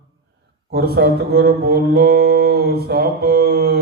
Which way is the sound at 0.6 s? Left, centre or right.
Right.